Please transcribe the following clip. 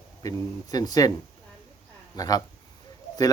เป็นเส้นๆนะครับ